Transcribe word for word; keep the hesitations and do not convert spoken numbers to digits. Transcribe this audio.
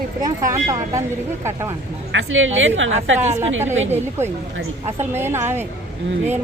ఇప్పుడేం శాంతం అడ్డం తిరిగి కట్టమంటున్నారు. అసలు ఏం లేదు, వాళ్ళ అత్త తీసుకుని అసలు వాళ్ళ అత్త లేదు, వెళ్ళిపోయింది. వెళ్ళిపోయింది. అది. అసలు మెయిన్ ఆమె. నేను.